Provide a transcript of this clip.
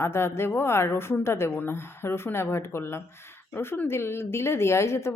আদা দেবো, আর রসুনটা দেবো না, রসুন অ্যাভয়েড করলাম। রসুন দিলে দেওয়াই যেতে।